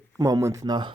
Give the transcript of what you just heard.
Moment na